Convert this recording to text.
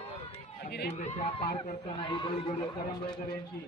अंतिम रेषा पार करताना ही बैलजोडी करंबेळकर यांची.